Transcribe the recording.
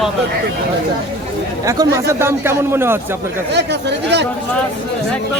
এখন মাছের দাম কেমন মনে হচ্ছে আপনার কাছে?